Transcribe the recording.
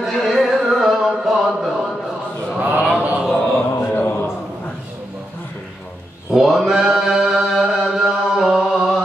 القدر. وما أدراك.